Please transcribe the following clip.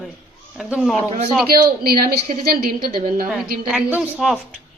একদম নরম। আপনারা যদি কেউ নিরামিষ খেতে চান ডিমটা দেবেন না, আমি ডিমটা একদম সফট।